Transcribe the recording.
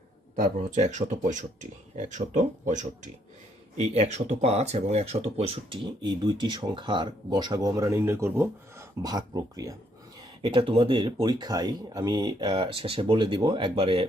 তারপর হচ্ছে 165, 165। এই 105 এবং 165 এই দুইটি সংখ্যার গসাগু আমরা নির্ণয় করব ভাগ প্রক্রিয়া। এটা তোমাদের পরীক্ষায় আমি শেষে বলে দিব একবারে।